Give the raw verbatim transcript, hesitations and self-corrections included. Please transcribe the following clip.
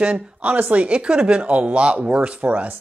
Honestly, it could have been a lot worse for us.